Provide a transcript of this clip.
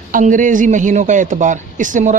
अंग्रेज़ी महीनों का एतबार। इससे।